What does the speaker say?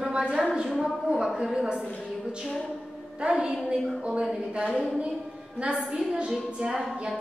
Громадян Юмакова Кирила Сергійовича та Лінник Олени Віталіївни на спільне життя як